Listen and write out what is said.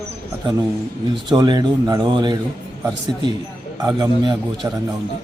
అతను నిల్చోలేడు, నడవలేడు, పరిస్థితి అగమ్య గోచరంగా ఉంది.